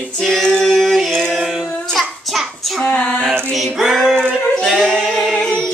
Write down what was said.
To you. Cha cha cha. Happy birthday.